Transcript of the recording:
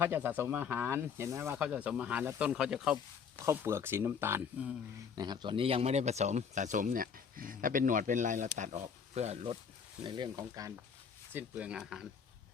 เขาจะสะสมอาหารเห็นไหมว่าเขาจะสะสมอาหารแล้วต้นเขาจะเข้าเปลือกสีน้ำตาล นะครับส่วนนี้ยังไม่ได้ผสมสะสมเนี่ย ถ้าเป็นหนวดเป็นอะไรเราตัดออกเพื่อลดในเรื่องของการ สิ้นเปลืองอาหาร